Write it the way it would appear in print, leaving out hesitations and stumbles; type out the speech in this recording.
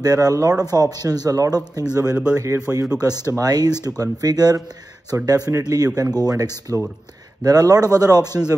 There are a lot of options, a lot of things available here for you to customize, to configure. So definitely you can go and explore. There are a lot of other options.